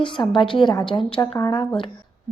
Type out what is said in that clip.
संभाजी राजांच्या कानावर.